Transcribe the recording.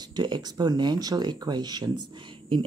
to exponential equations in